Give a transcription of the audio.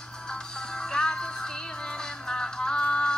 Got this feeling in my heart.